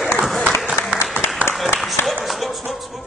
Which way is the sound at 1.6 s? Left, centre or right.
Centre.